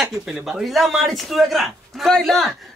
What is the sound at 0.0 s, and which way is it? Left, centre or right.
Speech, centre.